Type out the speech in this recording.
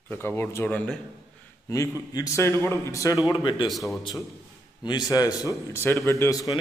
ఇక్కడ కబోర్డ్ చూడండి. మీకు ఇటు సైడ్ కూడా బెడ్ వేసుకోవచ్చు. మీ సైజు ఇటు సైడ్ బెడ్ వేసుకొని.